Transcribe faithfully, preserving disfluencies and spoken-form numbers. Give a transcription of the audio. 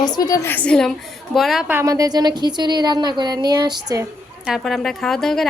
হসপিটালে ছিলাম, বড় আপা আমাদের জন্য খিচুড়ি রান্না করে নিয়ে আসছে। তারপর আমরা খাওয়া দাওয়া করে।